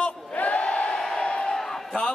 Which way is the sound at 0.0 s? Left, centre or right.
Left.